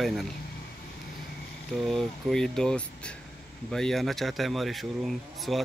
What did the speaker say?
Final. तो कोई दोस्त भाई आना चाहता है हमारे शोरूम स्वात।